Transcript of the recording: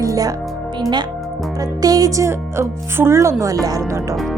ഇല്ല. പിന്നെ പ്രത്യേകിച്ച് ഫുള്ളൊന്നും അല്ലായിരുന്നു കേട്ടോ.